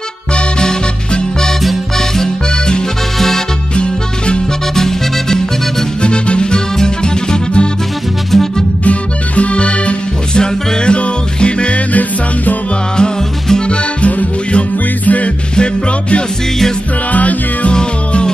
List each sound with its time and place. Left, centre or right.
0.6 s music: centre
2.0 s accordion: centre
3.7 s music: left
4.7 s music: centre
6.0 s music: left
8.3 s music: centre
8.8 s music: left
11.9 s music: left
12.9 s music: left
14.0 s music: left
15.5 s music: left
17.1 s music: left
17.7 s music: centre